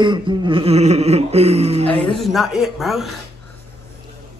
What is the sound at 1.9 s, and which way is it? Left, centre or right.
Speech, centre.